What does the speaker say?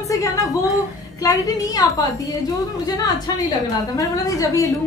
से क्या ना वो क्लैरिटी नहीं आ पाती है, जो मुझे ना अच्छा नहीं लग रहा था। मैंने बोला था जब ये लूँ।